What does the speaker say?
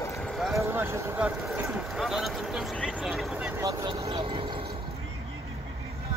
Зараз вона ще туди. Зараз там теж 2-3 назад.